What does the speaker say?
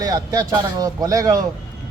ಅತ್ಯಾಚಾರಗಳು, ಕೊಲೆಗಳು.